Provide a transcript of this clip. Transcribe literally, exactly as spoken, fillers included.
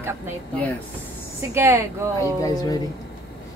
Makeup na ito. Yes. Sige, go. Are you guys ready?